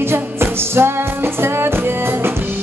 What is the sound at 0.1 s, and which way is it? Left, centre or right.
Music, right.